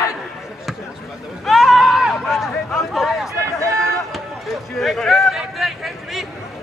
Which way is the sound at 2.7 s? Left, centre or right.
Centre.